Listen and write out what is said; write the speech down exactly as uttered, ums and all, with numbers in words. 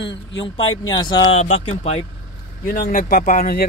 Yung pipe niya sa vacuum pipe, yun ang nagpapaano niya.